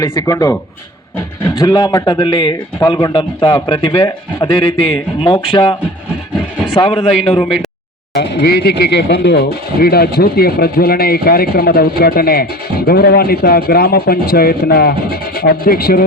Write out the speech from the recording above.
ಗಳಿಸಿಕೊಂಡು ಜಿಲ್ಲಾ ಮಟ್ಟದಲ್ಲಿ ಪಾಲ್ಗೊಂಡಂತ ಪ್ರತಿಭೆ. ಅದೇ ರೀತಿ ಮೋಕ್ಷ 1500 ಮೀಟರ್ ವೇದಿಕೆಗೆ ಬಂದು ಕ್ರೀಡಾ ಜ್ಯೋತಿಯ ಪ್ರಜ್ವಲನೆ. ಈ ಕಾರ್ಯಕ್ರಮದ ಉದ್ಘಾಟನೆ ಗೌರವಾನ್ವಿತ ಗ್ರಾಮ ಪಂಚಾಯತ್ನ ಅಧ್ಯಕ್ಷರು.